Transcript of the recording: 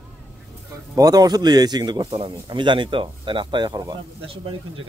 বাবা, তোমার ওষুধ লই আইছি কিন্তু করতো না আমি। আমি জানি তো, তাইন আখতা ইয়া করবা। দেশের বাড়ি কোন জায়গা?